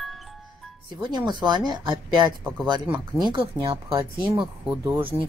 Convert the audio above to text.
Сегодня мы с вами опять поговорим о книгах, необходимых художнику.